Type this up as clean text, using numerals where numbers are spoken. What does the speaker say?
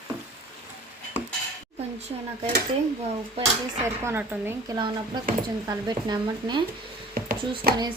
కొంచెం నాకైతే ఉప్పు అయితే సరిపోనట్టుంది. ఇంక ఇలా ఉన్నప్పుడు కొంచెం కలబెట్టిన వెంటనే చూసుకొని.